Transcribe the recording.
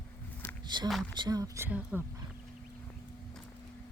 ชอบชอบชอบ